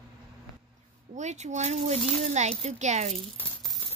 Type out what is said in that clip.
Which one would you like to carry?